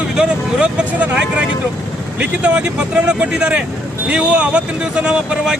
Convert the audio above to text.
ವಿರೋಧ ಪಕ್ಷದ ನಾಯಕರಾಗಿದ್ದರು, ಲಿಖಿತವಾಗಿ ಪತ್ರವನ್ನು ಕೊಟ್ಟಿದ್ದಾರೆ. ನೀವು ಅವತ್ತಿನ ದಿವಸ ನಮ್ಮ ಪರವಾಗಿ.